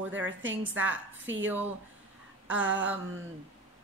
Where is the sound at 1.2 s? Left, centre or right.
Right.